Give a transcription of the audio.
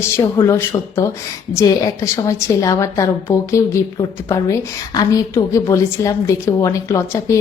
হলো সত্য যে একটা সময় ছেলে আবার তার বউকেও গিফট করতে পারবে। আমি একটু ওকে বলেছিলাম, দেখে ও অনেক লজ্জা পেয়ে।